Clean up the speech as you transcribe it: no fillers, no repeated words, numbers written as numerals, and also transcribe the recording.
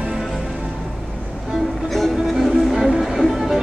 (no speech)